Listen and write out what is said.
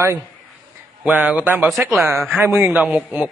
Đây. Và tam bảo sắt là 20.000 đồng một.